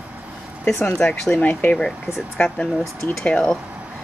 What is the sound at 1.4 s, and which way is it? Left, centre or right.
Speech, left.